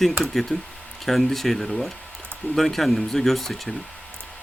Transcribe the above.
Tinkercad'in kendi şeyleri var. Buradan kendimize göz seçelim.